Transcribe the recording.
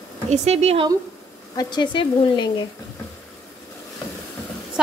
इसे भी हम अच्छे से भून लेंगे।